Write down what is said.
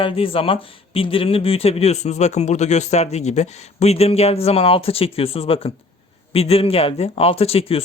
Geldiği zaman bildirimini büyütebiliyorsunuz. Bakın burada gösterdiği gibi. Bildirim geldiği zaman alta çekiyorsunuz. Bakın. Bildirim geldi. Alta çekiyorsunuz.